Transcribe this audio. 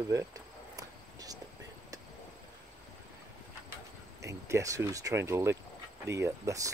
Of it, just a bit. And guess who's trying to lick the